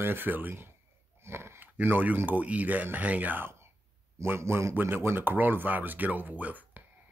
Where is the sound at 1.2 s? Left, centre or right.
Right.